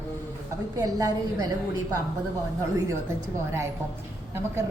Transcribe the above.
അപ്പോൾ ഇപ്പോൾ എല്ലാവരും ഈ വില കൂടി ഇപ്പോൾ 50 പവൻ എന്നുള്ളത് 25 പവനായപ്പോൾ നമുക്ക്.